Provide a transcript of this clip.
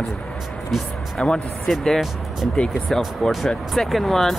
I want to sit there and take a self-portrait. Second one.